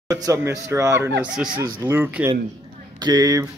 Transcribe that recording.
What's up, Mr. Otterness? This is Luke and Gabe.